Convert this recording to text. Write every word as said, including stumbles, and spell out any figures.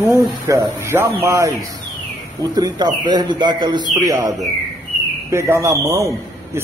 Nunca, jamais, o trinca-ferro dá aquela esfriada. Pegar na mão e